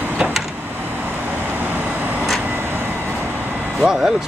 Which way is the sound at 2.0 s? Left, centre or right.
Right.